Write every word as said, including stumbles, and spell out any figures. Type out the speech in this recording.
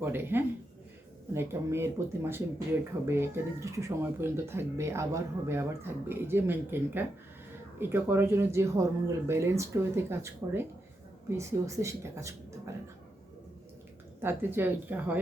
করে, হ্যাঁ, মানে একটা মেয়ের প্রতি মাসে পিরিয়ড হবে, একটা নির্দিষ্ট সময় পর্যন্ত থাকবে, আবার হবে, আবার থাকবে, এই যে মেনটেনটা, এটা করার জন্য যে হরমোনগুলো ব্যালেন্সড ওয়েতে কাজ করে, পিসিওসে সেটা কাজ করতে পারে না। তাতে যেটা হয়।